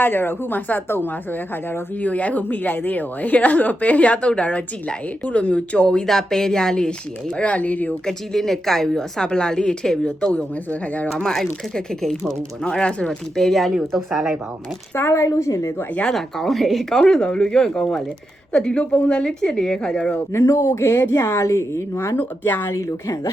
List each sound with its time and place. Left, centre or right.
0.0 s a woman's voice: left
8.0 s a woman's voice: centre
10.7 s a woman's voice: left
11.2 s a woman's voice: centre
14.9 s speech: left
15.3 s a woman's voice: left
16.0 s a woman's voice: centre
20.3 s speech: left
22.2 s speech: left
22.7 s a woman's voice: left